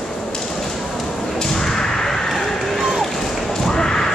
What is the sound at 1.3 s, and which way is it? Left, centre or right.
Thump, centre.